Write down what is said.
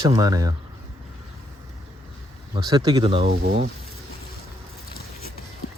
엄청 많아요. 막 쇠뜨기도 나오고.